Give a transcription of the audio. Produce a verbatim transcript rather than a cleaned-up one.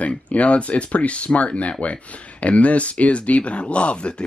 You know, it's, it's pretty smart in that way. And this is deep, and I love that they